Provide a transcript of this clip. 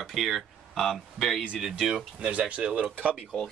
Up here, very easy to do. And there's actually a little cubby hole.